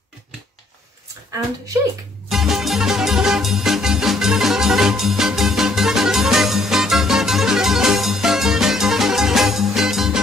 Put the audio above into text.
And shake.